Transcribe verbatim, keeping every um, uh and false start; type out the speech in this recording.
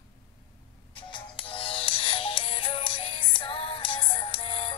Every song has an end.